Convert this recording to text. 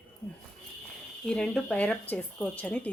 ఈ రెండు పైరప్ చేసుకోవచ్చని.